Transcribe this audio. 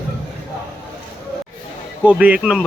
कोबी एक नंबर.